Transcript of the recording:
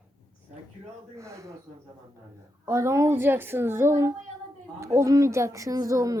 Sen kilo aldın galiba son zamanlarda. Adam olacaksınız olun. Olmayacaksınız olmayın.